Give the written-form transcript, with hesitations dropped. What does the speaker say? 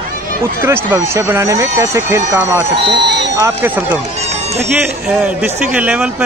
उत्कृष्ट भविष्य बनाने में कैसे खेल काम आ सकते हैं, आपके शब्दों में। देखिए, डिस्ट्रिक्ट लेवल पर।